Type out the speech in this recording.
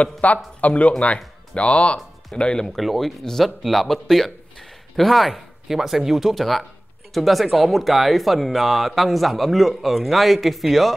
Bật tắt âm lượng này. Đó, đây là một cái lỗi rất là bất tiện. Thứ hai, khi bạn xem YouTube chẳng hạn, chúng ta sẽ có một cái phần tăng giảm âm lượng ở ngay cái phía.